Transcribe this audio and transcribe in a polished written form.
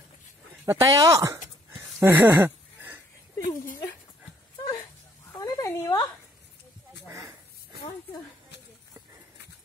La'dai orqc.